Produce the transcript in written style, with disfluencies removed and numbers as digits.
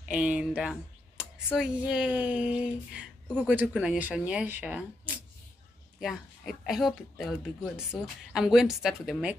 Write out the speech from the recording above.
And so yeah, huku kwetu kunanyesha nyesha. Yeah, I hope they'll be good. So I'm going to start with the makeup.